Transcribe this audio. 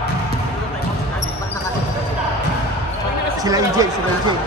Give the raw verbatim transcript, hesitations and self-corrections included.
Sila E J, sila E J.